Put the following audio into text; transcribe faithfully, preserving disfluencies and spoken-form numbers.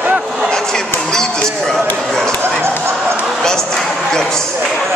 I can't believe this crowd that you guys think Busty Ghosts.